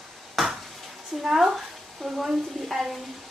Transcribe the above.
So now we're going to be adding